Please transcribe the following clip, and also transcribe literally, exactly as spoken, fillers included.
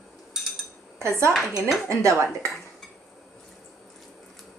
ከዛ ይሄንን እንደባልቃለን።